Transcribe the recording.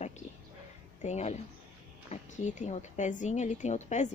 Aqui. Tem, olha, aqui tem outro pezinho, ali tem outro pezinho.